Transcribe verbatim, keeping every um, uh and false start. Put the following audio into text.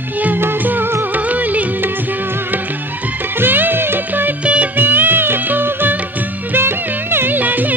ఎవరో లీలగా రేపటి వేకువ వెన్నెలలే.